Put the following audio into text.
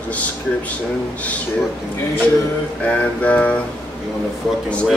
Description, shit. Fucking get it. And you on the fucking way.